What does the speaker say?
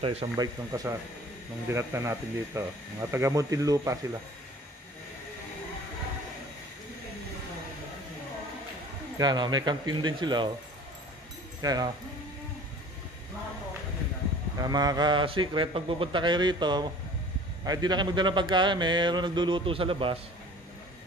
Ito, isang bike nung dinatnan natin dito. Mga taga Muntinlupa sila. Yan, oh, may kantin din sila. Oh. Yan, oh. Kaya mga ka-secret, pag pupunta kayo rito, ay di na kayo magdala pagkain, mayroon nagluluto sa labas.